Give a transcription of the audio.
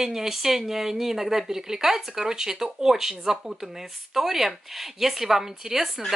Осенняя, они иногда перекликаются. Короче, это очень запутанная история. Если вам интересно,